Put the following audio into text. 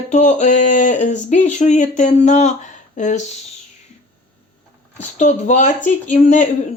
То збільшуєте на 120 і